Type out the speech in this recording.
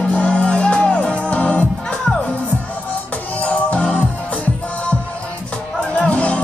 No! No!